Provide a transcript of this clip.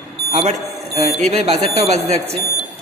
আবার এইভাবে বাজারটাও বাজতে থাকছে।